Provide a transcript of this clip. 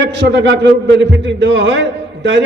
100 টাকা করে বেনিফিট দেওয়া হয়।